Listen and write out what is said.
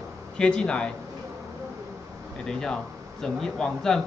贴进来。哎，等一下哦，整页网站。